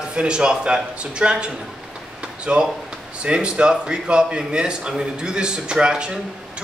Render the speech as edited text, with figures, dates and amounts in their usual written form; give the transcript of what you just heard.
To finish off that subtraction now. So, same stuff, recopying this. I'm going to do this subtraction.